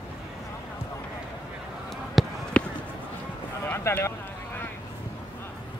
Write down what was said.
Levanta, levanta.